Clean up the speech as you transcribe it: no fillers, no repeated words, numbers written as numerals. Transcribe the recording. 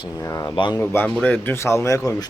Ya ben buraya dün salmaya koymuştum.